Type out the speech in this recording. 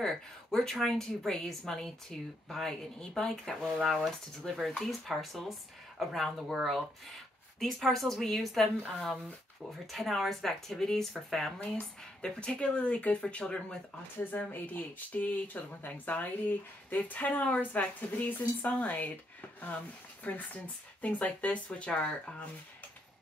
We're trying to raise money to buy an e-bike that will allow us to deliver these parcels around the world. These parcels, we use them for 10 hours of activities for families. They're particularly good for children with autism, ADHD, children with anxiety. They have 10 hours of activities inside. For instance, things like this, which are